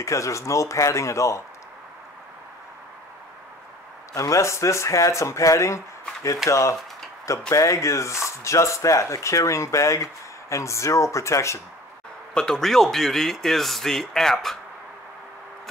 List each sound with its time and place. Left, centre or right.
0.0 s speech: left
4.1 s speech: left
12.4 s speech: centre